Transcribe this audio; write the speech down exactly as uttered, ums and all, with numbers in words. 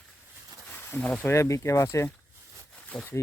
અમારા સોયાબી કેવા છે, પછી.